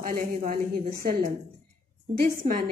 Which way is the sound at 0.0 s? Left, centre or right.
Right.